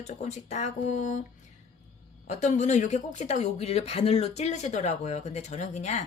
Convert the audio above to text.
조금씩 따고, 어떤 분은 이렇게 꼭지 따고 여기를 바늘로 찌르시더라고요. 근데 저는 그냥.